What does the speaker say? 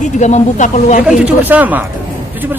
Juga membuka peluang. Ya kan cucu bersama. Cucu.